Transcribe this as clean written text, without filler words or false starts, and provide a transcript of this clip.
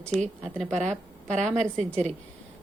వచ్చి అతని పరామర్శించిరి.